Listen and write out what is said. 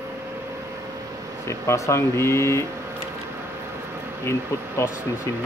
Saya pasang di input tos mesin.